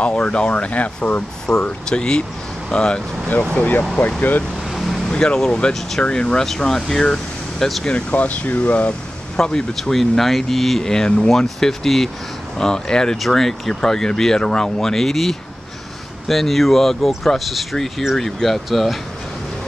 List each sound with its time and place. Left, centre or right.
0.0 s speech: left
1.5 s speech: centre
4.2 s speech: left
4.6 s vehicle: centre
5.1 s speech: centre
7.8 s speech: left
9.4 s speech: centre